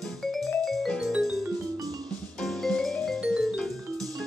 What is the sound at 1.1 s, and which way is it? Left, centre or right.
Music, centre.